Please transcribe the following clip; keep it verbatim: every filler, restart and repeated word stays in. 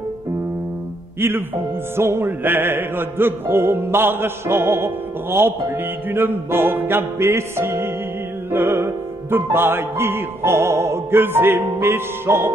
Ils vous ont l'air de gros marchands, remplis d'une morgue imbécile, de baillis rogues et méchants.